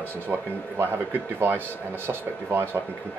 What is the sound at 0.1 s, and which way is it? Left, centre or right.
Speech, right.